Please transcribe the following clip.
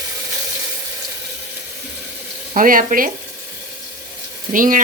હવે આપણે રીંગણા.